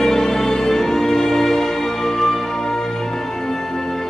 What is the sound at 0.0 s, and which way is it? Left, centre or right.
Music, centre.